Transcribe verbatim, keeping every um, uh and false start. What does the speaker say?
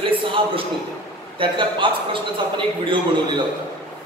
सहा प्रश्न होते, त्यातल्या पाच प्रश्नाचा आपण एक व्हिडिओ बनवलेला होता.